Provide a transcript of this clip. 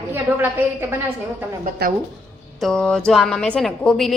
મુઠિયા ઢોકળા કઈ રીતે બનાવીશ ને હું તમને બતાવું. તો જો આમાં મેં છે ને કોબી.